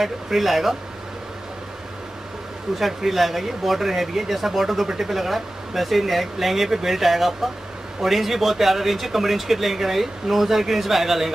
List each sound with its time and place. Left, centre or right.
0.0 s a man's voice: centre
2.8 s a man's voice: centre